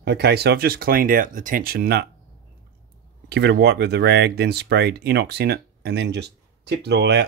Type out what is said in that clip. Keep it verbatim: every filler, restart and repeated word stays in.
Okay, so I've just cleaned out the tension nut. Give it a wipe with the rag, then sprayed Inox in it, and then just tipped it all out.